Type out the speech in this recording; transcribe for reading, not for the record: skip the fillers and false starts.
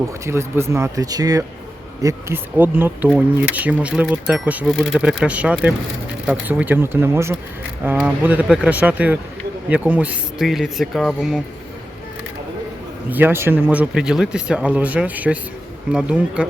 Хотілося б знати, чи якісь однотонні, чи, можливо, також ви будете прикрашати. Так, цю витягнути не можу. Будете прикрашати в якомусь стилі цікавому. Я ще не можу приділитися, але вже щось на думка.